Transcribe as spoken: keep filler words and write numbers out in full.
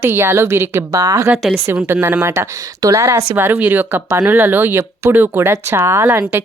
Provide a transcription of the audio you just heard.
తీయాలో వీరికి బాగా తెలిసి ఉంటుందన్నమాట. తులారాశి వారు వీరి యొక్క పనులలో ఎప్పుడూ కూడా చాలా అంటే.